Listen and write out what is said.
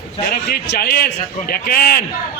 13 30 40 51.